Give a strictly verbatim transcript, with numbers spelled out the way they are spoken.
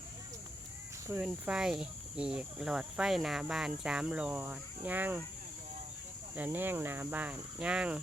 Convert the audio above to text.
ฟืนไฟอีกหลอดไฟหน้าบ้านสามหลอดย่าง ระแนงหน้าบ้านย่าง